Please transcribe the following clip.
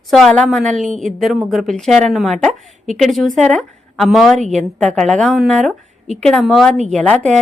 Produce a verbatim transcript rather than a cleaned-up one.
So అలా మనల్ని ఇద్దరు ముగ్గురు పిలిచారన్నమాట. ఇక్కడ చూసారా, అమ్మవారు ఎంత కళగా ఉన్నారో. ఇక్కడ అమ్మవారిని ఎలా తయారు.